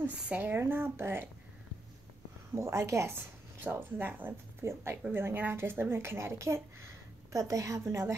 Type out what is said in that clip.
Say it or not, but, well, I guess so. Since I don't really feel like revealing an address, live in Connecticut, but they have another